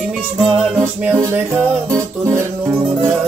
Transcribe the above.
Y mis manos me han dejado tu ternura.